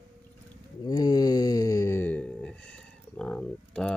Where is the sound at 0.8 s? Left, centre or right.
Centre.